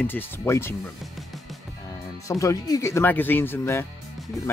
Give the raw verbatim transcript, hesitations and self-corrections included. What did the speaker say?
Dentist's waiting room. And sometimes you get the magazines in there. You get the